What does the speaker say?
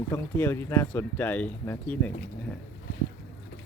ท่องเที่ยวที่น่าสนใจนะที่หนึ่งนะฮะ